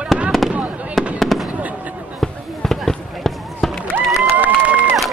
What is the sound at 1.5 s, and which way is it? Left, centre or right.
Fireworks, right.